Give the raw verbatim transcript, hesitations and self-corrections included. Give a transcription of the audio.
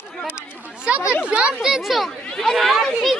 Someone jumped into him, and how is he?